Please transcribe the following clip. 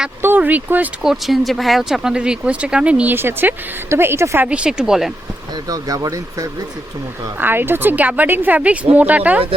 এত রিকোয়েস্ট করছেন যে ভাইয়া হচ্ছে আপনাদের রিকোয়েস্টের কারণে নিয়ে এসেছে। তবে এটা ফ্যাব্রিক্সটা একটু বলেন। এটা গ্যাবার্ডিন ফ্যাব্রিক্স, একটু মোটা। আর এটা হচ্ছে গ্যাবার্ডিন ফ্যাব্রিক্স, মোটাটা।